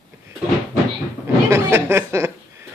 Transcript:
It wins.